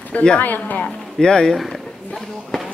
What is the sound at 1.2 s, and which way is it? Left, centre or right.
Speech, centre.